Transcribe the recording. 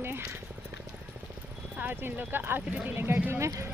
आज इन लोग का आखिरी दिन है कैथल में।